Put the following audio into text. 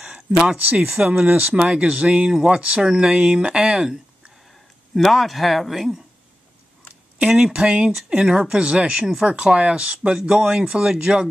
Nazi feminist magazine, What's Her Name, and not having any paint in her possession for class, but going for the jug.